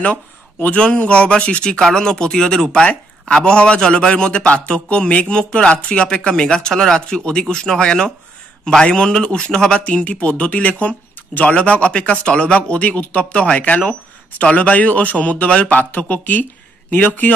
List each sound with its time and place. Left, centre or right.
0.7 s a man's voice: left